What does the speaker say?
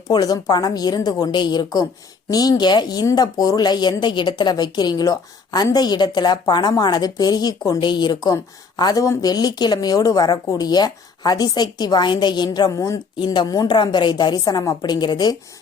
எப்பொழுதும் பணம் இருந்து கொண்டே இருக்கும். நீங்க இந்த பொருளை எந்த இடத்துல வைக்கிறீங்களோ அந்த இடத்துல பணமானது பெருகி கொண்டே இருக்கும். அதுவும் வெள்ளிக்கிழமையோடு வரக்கூடிய அதிசக்தி வாய்ந்த இந்த மூன்றாம் பிறை தரிசனம் அப்படிங்கிறது.